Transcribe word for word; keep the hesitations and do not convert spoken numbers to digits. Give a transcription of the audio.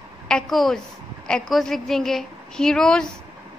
Echoes, echoes लिख देंगे। Heroes.